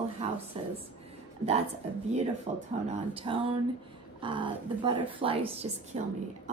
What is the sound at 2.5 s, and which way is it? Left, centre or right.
A woman's voice, centre.